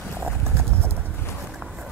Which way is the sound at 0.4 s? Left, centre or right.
Right.